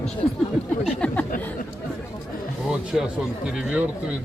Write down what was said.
Вот сейчас он перевертывает.